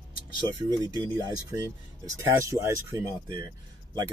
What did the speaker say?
So if you really do need ice cream, there's cashew ice cream out there. Like